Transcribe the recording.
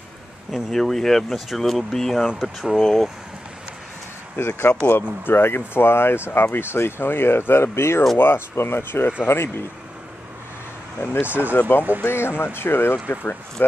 And here we have Mr. Little Bee on patrol. There's a couple of them, dragonflies, obviously. Oh yeah, is that a bee or a wasp? I'm not sure. It's a honeybee. And this is a bumblebee? I'm not sure. They look different.